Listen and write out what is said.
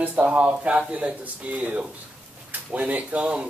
Mr. Hall calculator skills when it comes.